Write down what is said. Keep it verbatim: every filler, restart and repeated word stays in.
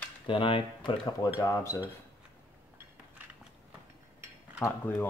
Then I put a couple of daubs of hot glue.